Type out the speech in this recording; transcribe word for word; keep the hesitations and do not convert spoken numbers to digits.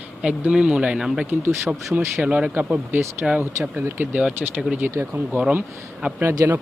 একদমই মোলায়েম। আমরা কিন্তু সবসময় সেলোয়ারের কাপড় বেস্টটা হচ্ছে আপনাদেরকে দেওয়ার চেষ্টা করি, যেহেতু এখন গরম, আপনার যেন।